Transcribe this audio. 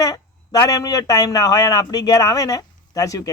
તારે એમની જો ટાઈમ ના હોય અને આપણી ઘેર આવે ને તારે શું કે?